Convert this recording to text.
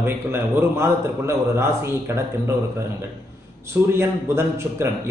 ஒரு மாதத்திற்குள்ள ஒரு ராசியை கடக்கின்ற ஒரு கிரகங்கள் சூரியன், புதன், சுக்கிரன்.